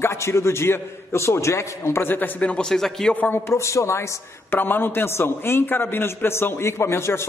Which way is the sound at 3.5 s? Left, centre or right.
Left.